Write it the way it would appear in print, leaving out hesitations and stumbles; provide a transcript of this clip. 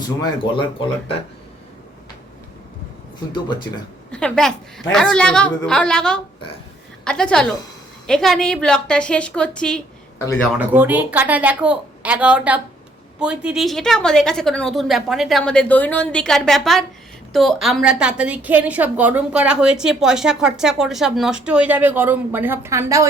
সময় গলার কলারটা খুলতেও পারছি না। ব্যাস, আরো লাগাও, আরো লাগাও। আচ্ছা চলো, এখানেই ব্লগটা শেষ করছি। তাহলে জামাটা খুলবো। ঘড়ির কাঁটা দেখো 11:35। এটা আমাদের কাছে কোনো নতুন ব্যাপার না, এটা আমাদের দৈনন্দিকার ব্যাপার। তো আমরা তাড়াতাড়ি খেয়ে নিই, সব গরম করা হয়েছে, পয়সা খরচা করে সব নষ্ট হয়ে যাবে, গরম মানে সব ঠান্ডা হয়ে।